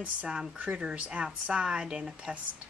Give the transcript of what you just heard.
Some critters outside and a pest.